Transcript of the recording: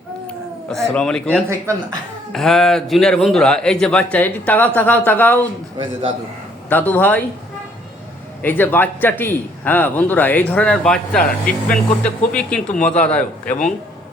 আসসালামু আলাইকুম। থাকবেন না। হ্যাঁ জুনিয়র বন্ধুরা, এই যে বাচ্চা, এটি তাকাও তাকাও তাকাও। ওই যে দাদু। দাদু ভাই, এই যে বাচ্চাটি, হ্যাঁ বন্ধুরা, এই ধরনের বাচ্চা ট্রিটমেন্ট করতে খুবই কিন্তু মজাদায়ক এবং।